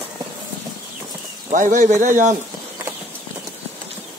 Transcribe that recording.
Bye bye, bere jan.